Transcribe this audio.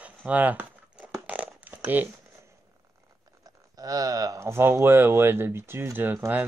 Voilà. Et enfin ouais, d'habitude quand même.